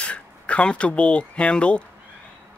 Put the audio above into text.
Comfortable handle.